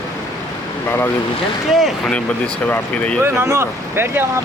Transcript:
બાલાજી ઘણી બધી સેવા આપી રહ્યા છે.